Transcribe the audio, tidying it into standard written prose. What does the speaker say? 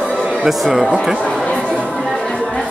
That's okay.